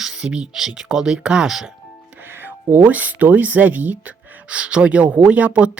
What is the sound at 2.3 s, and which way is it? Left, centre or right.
Speech, right.